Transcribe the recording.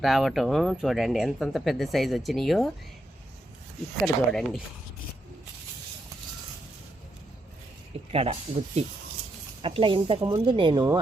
రావటం చూడండి ఎంతంత పెద్ద సైజు వచ్చినాయో. ఇక్కడ చూడండి, ఇక్కడ గుత్తి. అట్లా ఇంతకుముందు నేను